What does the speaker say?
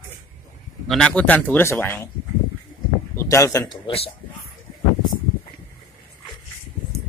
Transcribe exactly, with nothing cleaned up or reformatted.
Ngono aku dan deres, Pak. Budal dan deres.